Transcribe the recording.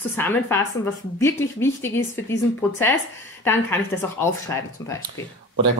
Zusammenfassen, was wirklich wichtig ist für diesen Prozess, dann kann ich das auch aufschreiben zum Beispiel. Oder